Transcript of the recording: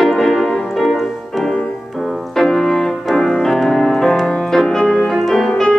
(no speech)